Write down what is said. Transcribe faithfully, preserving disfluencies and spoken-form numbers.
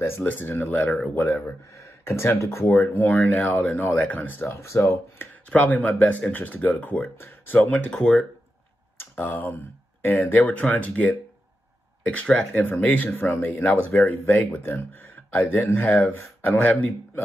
That's listed in the letter or whatever. Contempt of court, warrant out, and all that kind of stuff. So it's probably in my best interest to go to court. So I went to court, um, and they were trying to get extract information from me, and I was very vague with them. I didn't have, I don't have any.